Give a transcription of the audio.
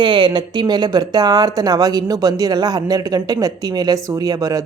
ನತ್ತಿ ಮೇಲೆ ಬರ್ತಾ ಇರ್ತಾನೆ. ಅವಾಗ ಇನ್ನೂ ಬಂದಿರಲ್ಲ, 12 ಗಂಟೆಗೆ ನತ್ತಿ ಮೇಲೆ ಸೂರ್ಯ ಬರೋದು.